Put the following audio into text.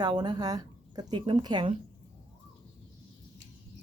ก่านะคะ กระติกน้ำแข็ง